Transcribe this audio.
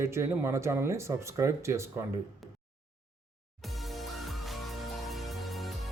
చేయండి, మన ఛానల్ని సబ్స్క్రైబ్ చేసుకోండి.